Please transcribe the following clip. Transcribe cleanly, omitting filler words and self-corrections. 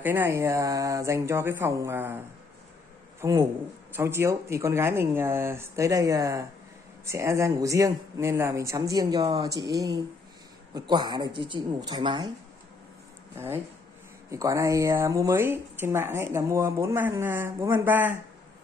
Cái này dành cho cái phòng ngủ 6 chiếu, thì con gái mình tới đây sẽ ra ngủ riêng, nên là mình sắm riêng cho chị một quả để chị ngủ thoải mái. Đấy. Thì quả này mua mới trên mạng ấy là mua 4 man 3.